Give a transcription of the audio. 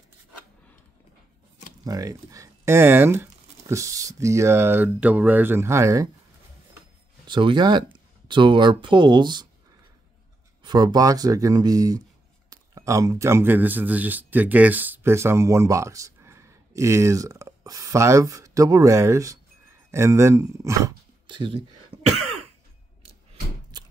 All right, and this the double rares and higher. So our pulls for a box are going to be, I'm good. This is just a guess based on one box, is 5 double rares, and then excuse me.